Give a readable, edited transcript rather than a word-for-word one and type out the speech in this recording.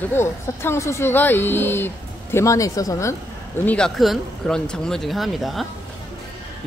그리고 사탕수수가 이 대만에 있어서는 의미가 큰 그런 작물 중에 하나입니다.